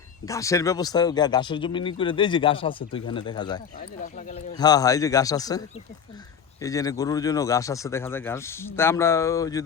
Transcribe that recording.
ঘাসের ব্যবস্থা, ঘাসের জমি করে দেয় যে ঘাস আছে তো এখানে দেখা যায়। হ্যাঁ হ্যাঁ, এই যে ঘাস আছে, এই যে গরুর জন্য ঘাস আছে দেখা যায় ঘাস। তা আমরা যদি।